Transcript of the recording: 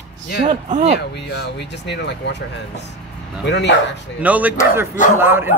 Yeah, Shut up. Yeah, we just need to like wash our hands. No. We don't need to actually. No liquids or food allowed in.